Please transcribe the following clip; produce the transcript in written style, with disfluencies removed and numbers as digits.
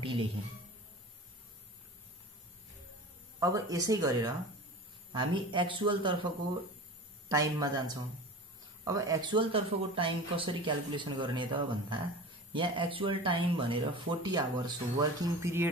लेखेँ। अब यसै गरेर हामी एक्चुअल तर्फको टाइममा जान्छौँ। अब एक्चुअल तर्फको टाइम कसरी क्यालकुलेसन गर्ने त भन्दा यहाँ एक्चुअल टाइम भनेर 40 hours working period.